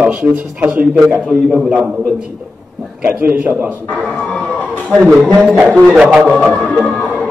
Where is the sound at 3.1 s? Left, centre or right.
Right.